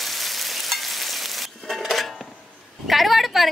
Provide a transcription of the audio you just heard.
கருவாடு பாருங்க.